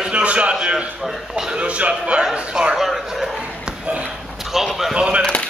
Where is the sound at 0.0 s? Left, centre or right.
Right.